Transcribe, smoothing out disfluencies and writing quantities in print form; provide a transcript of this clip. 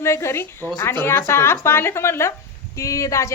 घरी. आणि पाऊसच चालू आहे ना आता आप्पा आले तर म्हणलं की दाजी.